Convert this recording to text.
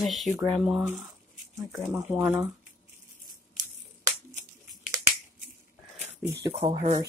Miss you, Grandma. My Grandma Juana. We used to call her